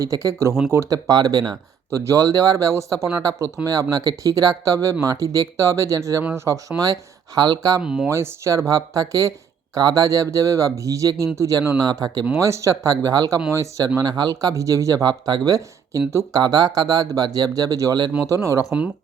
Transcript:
থেকে গ্রহণ করতে পারবে না। তো জল দেওয়ার ব্যবস্থাপনাটা প্রথমে আপনাকে ঠিক রাখতে হবে। মাটি দেখতে হবে যেন যেমন সবসময় হালকা ময়েশ্চার ভাব থাকে, কাদা জ্যাবজ্যাবে বা ভিজে কিন্তু যেন না থাকে, ময়েশ্চার থাকবে, হালকা ময়েশ্চার মানে হালকা ভিজে ভিজে ভাব থাকবে, কিন্তু কাদা কাদা বা জ্যাবজ্যাবে জলের মতন ওরকম।